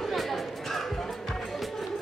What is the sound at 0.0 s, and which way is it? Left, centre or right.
Chatter, centre.